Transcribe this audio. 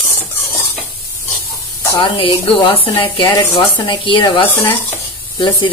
பாருங்க, எக்கு வாசனை, கேரட் வாசனை, கீரை வாசனை, பிளஸ் இது.